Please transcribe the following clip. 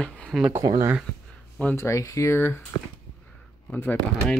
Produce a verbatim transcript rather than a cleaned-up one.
In the corner. One's right here. One's right behind.